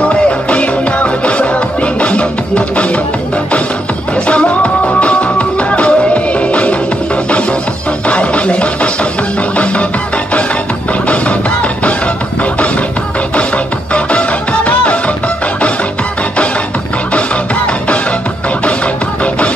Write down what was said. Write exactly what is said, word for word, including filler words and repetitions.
Way I feel now, I guess I'll be with you again. Yes, I'm on my way. I declare to say.